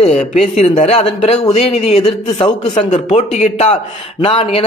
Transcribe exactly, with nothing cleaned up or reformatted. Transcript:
பேசியிருந்தார். அதன் பிறகு உதயநிதியை எதிர்த்து சவுக்கு சங்கர் போட்டியிட்டால் நான்